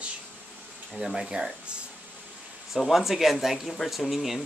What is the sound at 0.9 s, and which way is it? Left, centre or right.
Speech, centre.